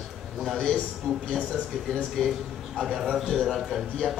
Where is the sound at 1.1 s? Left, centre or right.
Centre.